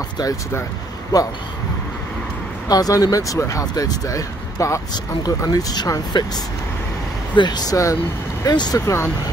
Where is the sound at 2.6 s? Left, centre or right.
Left.